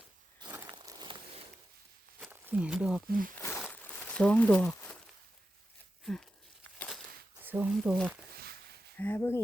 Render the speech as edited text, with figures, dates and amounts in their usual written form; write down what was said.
นี่ดอกนี่ สองดอก สองดอก หาเบิ่ง